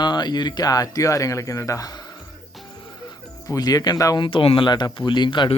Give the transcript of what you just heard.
ഈ ഒരു കാറ്റ് കാര്യങ്ങളൊക്കെ ഉണ്ട് കേട്ടാ. പുലിയൊക്കെ ഉണ്ടാവും തോന്നല കേട്ടാ. പുലിയും കടുവ.